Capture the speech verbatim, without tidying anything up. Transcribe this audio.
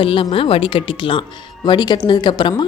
வெல்லமை வடிகட்டிக்கலாம். வடிகட்டினதுக்கப்புறமா.